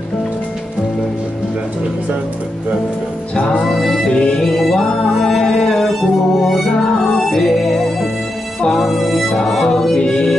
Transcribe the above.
长亭外，古道边，芳草地。